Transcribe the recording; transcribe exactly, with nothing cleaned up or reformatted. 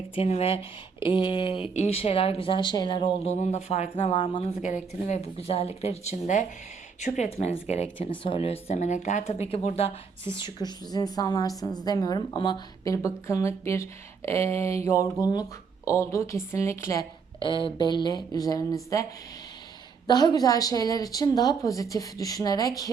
Gerektiğini ve e, iyi şeyler, güzel şeyler olduğunun da farkına varmanız gerektiğini ve bu güzellikler için de şükretmeniz gerektiğini söylüyor size melekler. Tabii ki burada siz şükürsüz insanlarsınız demiyorum ama bir bıkkınlık, bir e, yorgunluk olduğu kesinlikle e, belli üzerinizde. Daha güzel şeyler için daha pozitif düşünerek.